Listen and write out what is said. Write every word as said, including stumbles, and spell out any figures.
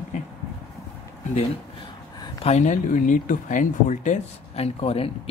Okay. Then finally we need to find voltage and current.